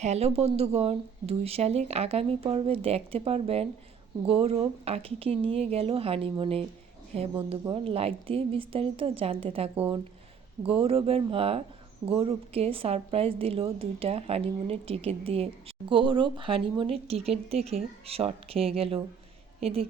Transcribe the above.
Hello বন্ধুগণ, দুই শালিক আগামী পর্বে দেখতে পারবেন গৌরব আখিকে নিয়ে গেল হানিমুনে। হ্যাঁ বন্ধুগণ, লাইক দিয়ে বিস্তারিত জানতে থাকুন। গৌরবের মা গৌরবকে সারপ্রাইজ দিল দুইটা হানিমুনের টিকিট দিয়ে। গৌরব হানিমুনের টিকিট দেখে শর্ট খেয়ে গেল। এদিকে।